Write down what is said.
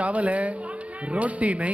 चावल है, रोटी नहीं।